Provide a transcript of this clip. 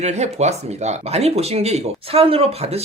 해보았습니다. 많이 보신 게 이거 사은으로 받으신